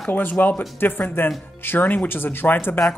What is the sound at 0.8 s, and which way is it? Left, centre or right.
Speech, left.